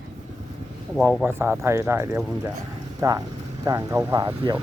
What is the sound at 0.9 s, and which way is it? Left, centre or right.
Speech, centre.